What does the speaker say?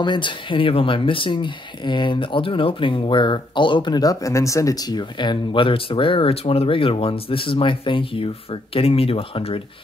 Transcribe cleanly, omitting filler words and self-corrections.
Comment any of them I'm missing, and I'll do an opening where I'll open it up and then send it to you. And whether it's the rare or it's one of the regular ones, this is my thank you for getting me to 100.